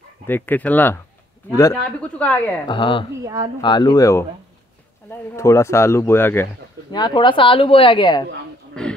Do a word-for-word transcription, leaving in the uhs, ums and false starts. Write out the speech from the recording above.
देख के चलना उधर। यहाँ भी कुछ उगाया गया है। हाँ आलू है वो, थोड़ा सा आलू बोया गया है। यहाँ थोड़ा सा आलू बोया गया है।